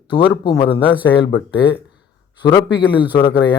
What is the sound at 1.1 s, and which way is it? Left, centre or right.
Speech, left.